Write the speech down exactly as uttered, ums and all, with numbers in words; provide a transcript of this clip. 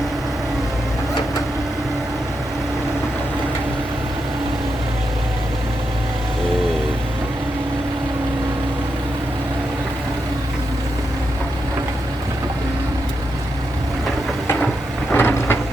Oke.